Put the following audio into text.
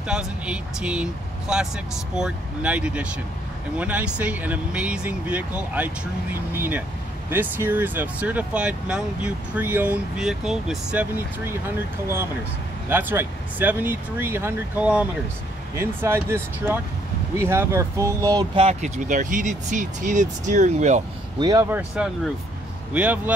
2018 Classic Sport Night Edition. And when I say an amazing vehicle, I truly mean it. This here is a certified Mountainview pre-owned vehicle with 7,300 kilometers. That's right, 7,300 kilometers. Inside this truck, we have our full load package with our heated seats, heated steering wheel. We have our sunroof. We have